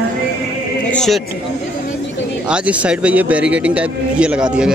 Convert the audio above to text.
Shit, आज इस side पे ये बैरिकेडिंग टाइप ये लगा दिया गया।